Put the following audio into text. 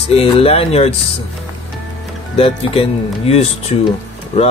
A lanyards that you can use to wrap.